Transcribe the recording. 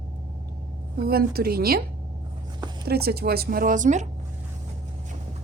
Вентуріні, 38 розмір.